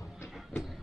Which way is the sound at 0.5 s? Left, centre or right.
Left.